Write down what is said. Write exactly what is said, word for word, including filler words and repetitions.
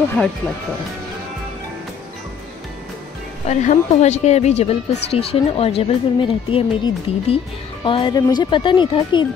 Hurt मत करो। और हम पहुंच गए अभी जबलपुर स्टेशन और जबलपुर में रहती है मेरी दीदी। और मुझे पता नहीं था कि।